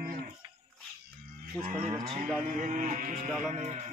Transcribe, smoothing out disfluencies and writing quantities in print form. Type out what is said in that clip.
कुछ खाली रस्सी डाली है, कुछ डाला नहीं।